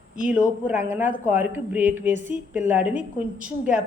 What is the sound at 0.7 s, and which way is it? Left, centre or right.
A woman's voice, centre.